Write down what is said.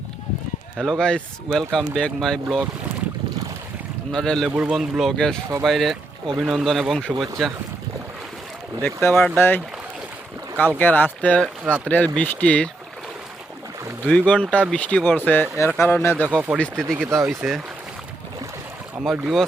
Hello guys, welcome back my blog. আপনাদের লেবুরবন ব্লগে সবাই অভিনন্দন এবং শুভেচ্ছা। দেখতে পারটাই কালকে রাত্রের বৃষ্টির 2 ঘন্টা বৃষ্টি পড়ছে, এর কারণে দেখো পরিস্থিতি কিতা হয়েছে। আমার।